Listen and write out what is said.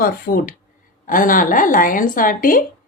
For food. அதனால் line சாட்டி.